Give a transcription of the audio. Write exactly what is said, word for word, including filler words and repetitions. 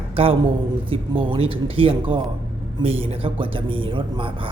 เก้าโมงสิบโมงนี่ถึงเที่ยงก็มีนะครับกว่าจะมีรถมาผ่าน